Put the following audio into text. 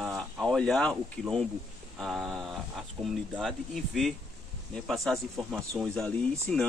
A olhar o quilombo, as comunidades e ver, né, passar as informações ali, ensinando.